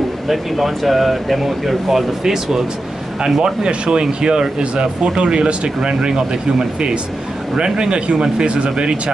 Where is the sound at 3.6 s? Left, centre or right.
Right.